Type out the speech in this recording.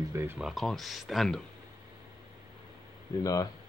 These days, man. I can't stand them. You know.